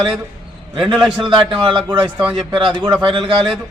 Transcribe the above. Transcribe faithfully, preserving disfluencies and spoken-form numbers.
కాలేదు. రెండు లక్షలు దాటిన వాళ్ళకు కూడా ఇస్తామని చెప్పారు, అది కూడా ఫైనల్ కాలేదు.